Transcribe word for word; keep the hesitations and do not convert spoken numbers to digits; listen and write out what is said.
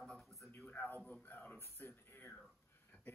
Up with a new album out of thin air.